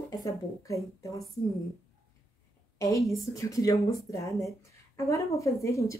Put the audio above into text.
Essa boca. Então, assim, é isso que eu queria mostrar, né? Agora eu vou fazer, gente,